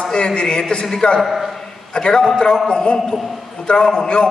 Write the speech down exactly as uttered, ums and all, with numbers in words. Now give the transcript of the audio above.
Eh, dirigentes sindicales, a que hagamos un trabajo en conjunto, un trabajo en unión.